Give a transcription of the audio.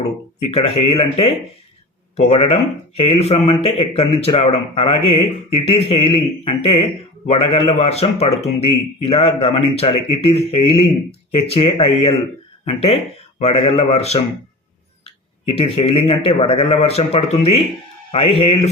ఇక్కడ హెయిల్ అంటే పొగడడం, hail from అంటే ఎక్కడి నుంచి రావడం. అలాగే it is hailing అంటే వడగళ్ళ వర్షం పడుతుంది. ఇలా గమనించాలి. It is hailing, HAIL అంటే వడగళ్ళ వర్షం. It is hailing అంటే వడగళ్ళ వర్షం పడుతుంది. I hailed.